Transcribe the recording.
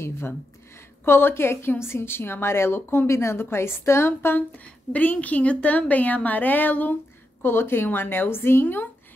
Coloquei aqui um cintinho amarelo combinando com a estampa, brinquinho também amarelo, coloquei um anelzinho.